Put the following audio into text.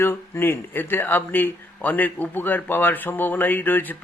নিন, এতে আপনি অনেক উপকার পাওয়ার সম্ভাবনাই রয়েছে।